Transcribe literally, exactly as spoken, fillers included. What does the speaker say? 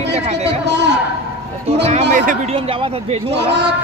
दिखा देगा तो नाम ऐसे वीडियो में जावा था भेजूँ।